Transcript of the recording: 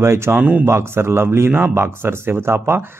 Chanu, boxer Lovlina, boxer Shiva Thapa.